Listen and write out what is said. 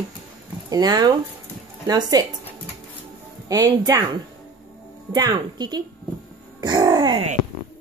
And now sit. And down. Down, Kiki. Good.